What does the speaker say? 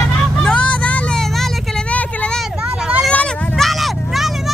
No, dale, dale, que le dé, que le dé. Dale, dale, dale, dale, dale.